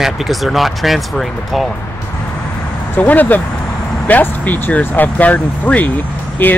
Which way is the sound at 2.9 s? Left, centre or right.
Left.